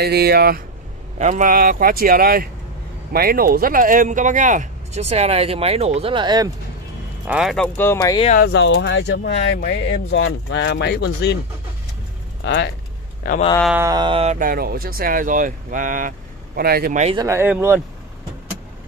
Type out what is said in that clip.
Thì em khóa chìa đây. Máy nổ rất là êm các bác nhá. Chiếc xe này thì máy nổ rất là êm. Đấy, động cơ máy dầu 2.2, máy êm giòn và máy còn zin. Đấy, em để nổ chiếc xe này rồi và con này thì máy rất là êm luôn.